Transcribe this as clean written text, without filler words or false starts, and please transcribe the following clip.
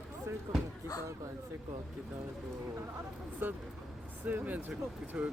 쓸 것 같기도 하고 안 쓸 것 같기도 하고 쓰면 좋을.